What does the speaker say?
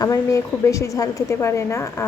আমার মেয়ে খুব বেশি ঝাল খেতে পারে না।